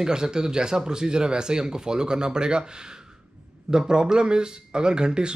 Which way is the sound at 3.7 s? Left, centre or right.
Centre.